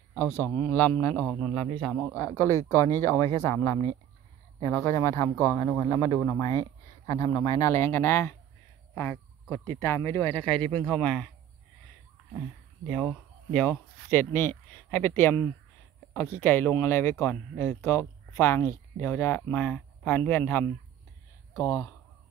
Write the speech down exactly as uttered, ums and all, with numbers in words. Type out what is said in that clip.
เอาสองลำนั้นออกหนุนลำที่สามออกก็เลยกอนี้จะเอาไว้แค่สามลำนี้ เดี๋ยวเราก็จะมาทำกอกันทุกคนแล้วมาดูหน่อไม้การทำหน่อไม้หน้าแล้งกันนะ ฝากกดติดตามไว้ด้วยถ้าใครที่เพิ่งเข้ามา เดี๋ยวเดี๋ยวเสร็จนี่ให้ไปเตรียม เอาขี้ไก่ลงอะไรไว้ก่อนเออก็ฟางอีกเดี๋ยวจะมาพาเพื่อนทำ กอ